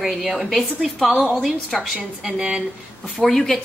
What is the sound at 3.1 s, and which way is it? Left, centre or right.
Speech, centre.